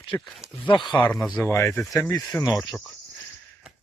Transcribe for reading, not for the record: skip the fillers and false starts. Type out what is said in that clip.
Захар називається, це мій синочок.